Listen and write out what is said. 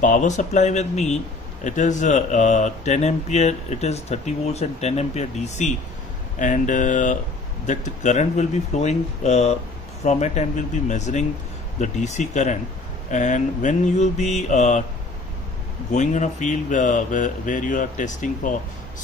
Power supply with me, it is 10 ampere, it is 30 volts and 10 ampere DC, and that the current will be flowing from it, and we'll be measuring the DC current. And when you will be going in a field where you are testing for